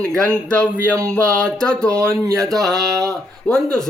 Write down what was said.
ಗಂತವ್ಯಂ ವಾ ತತೋನ್ಯತಃ. ಒಂದು.